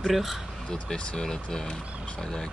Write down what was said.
Brug. Dat wisten we, dat Afsluitdijk.